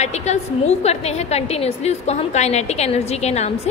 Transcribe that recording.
Particles move करते हैं continuously, उसको हम काइनेटिक एनर्जी के नाम से।